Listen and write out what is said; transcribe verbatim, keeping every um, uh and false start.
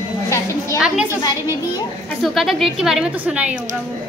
शासन किया आपने उनके बारे में भी है। अशोका the great के बारे में तो सुना ही होगा वो।